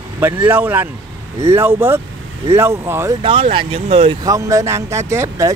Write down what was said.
Bệnh lâu lành, lâu bớt, lâu khỏi, đó là những người không nên ăn cá chép để.